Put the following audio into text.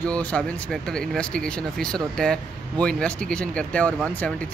जो sub inspector investigation officer होता है वो इन्वेस्टिगेशन करता है और 173।